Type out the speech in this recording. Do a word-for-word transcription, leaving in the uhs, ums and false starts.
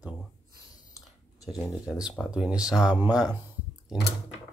Tuh. Jadi ini diganti sepatu ini sama ini.